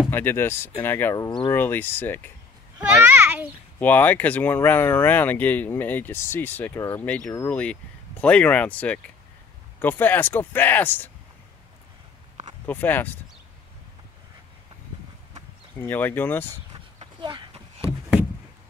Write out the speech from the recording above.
I did this and I got really sick. Why? Why? Because it went round and around and made you seasick or made you really playground sick. Go fast, go fast! Go fast. You like doing this? Yeah.